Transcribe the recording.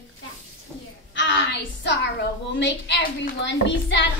Back here. I, Sorrow, will make everyone be sad.